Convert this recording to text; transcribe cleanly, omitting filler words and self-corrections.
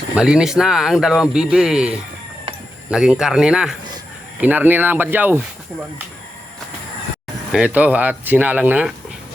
Malinis na ang dalawang bibi. Naging karne na. Kinarne na ang badyaw. Ito at sinalang na nga.